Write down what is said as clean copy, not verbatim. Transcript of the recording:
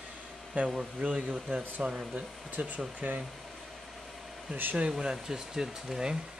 That worked really good with that solder, but the tip's okay. I'm going to show you what I just did today.